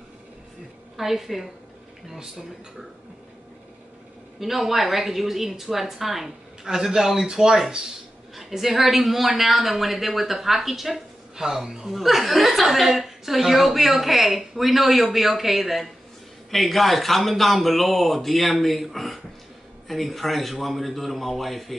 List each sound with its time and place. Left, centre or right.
0.9 s a woman's voice: centre
4.4 s a woman's voice: centre
6.6 s a woman's voice: centre
8.4 s a woman's voice: centre
11.9 s a woman's voice: centre